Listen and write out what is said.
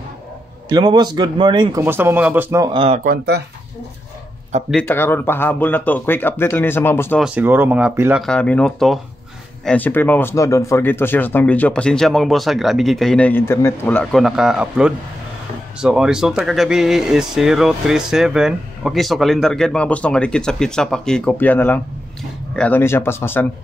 Hello mga boss, good morning. Kumusta mo mga boss, no? Kwanta. Update ta karon, pahabol na to. Quick update lang ni sa mga boss, no. Siguro mga pila ka minuto. And siyempre mga boss, no, don't forget to share sa atong video. Pasensya mga boss ha, grabe gid kahinay ang internet, wala ko naka-upload. So ang resulta kagabi is 037. Okay, so calendar guide mga boss, no, nga dikit sa pizza, pakikopya na lang. Kaya ato ni siyang paspasan.